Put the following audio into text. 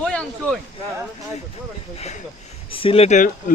সিলেটের।